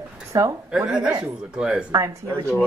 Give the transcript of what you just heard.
So, what did we miss? That shit was a classic. I'm Tia.